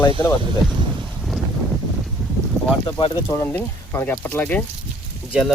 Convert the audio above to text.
అయితేనే బతుకుతాయి. వాటితో పాటుగా చూడండి మనకి ఎప్పటిలాగే జల్ల.